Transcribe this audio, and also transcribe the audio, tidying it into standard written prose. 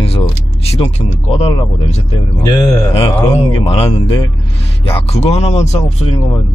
그래서 시동키면 꺼달라고 냄새 때문에 막 예, 그런 게 많았는데, 야, 그거 하나만 싹 없어지는 것만.